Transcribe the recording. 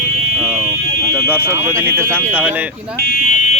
ও আচ্ছা, দর্শক যদি নিতে চান তাহলে। কিনা।